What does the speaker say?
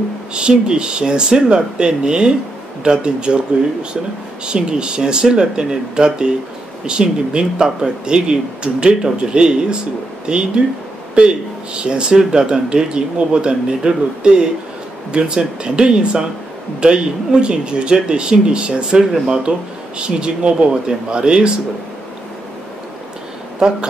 ཤིང་གི་གཞན་སེལ་ལ་བརྟེན་ནས་སྒྲ་དེ་སྦྱོར་དགོས་ཟེར་ན། ཤིང་གི་གཞན་སེལ་ལ་བརྟེན་ནས་སྒྲ་དེ་ཤིང་གི་མིང་བཏགས་པ་དེ་གི་གྲུབ་འབྲས་འདྲ་བོ་ཅིག་རེད་ཟེར་བ། དེ་ཡིན་དུས་དཔེ་གཞན་སེལ་སྒྲ་དང་འབྲེལ་གྱི་དངོས་པོ་དང་མི་འབྲེལ་ལོ་སྟེ། རྒྱུ་མཚན་དེ་འདྲ་ཡིན་ཙང་སྒྲ་ཡི་དངོས་ཀྱི་བརྗོད་བྱ་དེ་ཤིང་གི་གཞན་སེལ་རེད་མ་གཏོགས་ཤིང་སྤྱི་དངོས་པོ་བ་དེ་མ་རེད་ཟེར་བ་རེད། ད་ག་